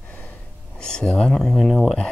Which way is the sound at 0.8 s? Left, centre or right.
Centre.